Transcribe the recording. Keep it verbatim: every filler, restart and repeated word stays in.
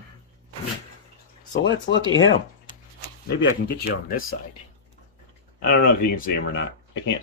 So let's look at him. Maybe I can get you on this side. I don't know if you can see him or not. I can't.